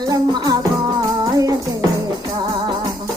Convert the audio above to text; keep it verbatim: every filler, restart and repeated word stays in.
Alam ako.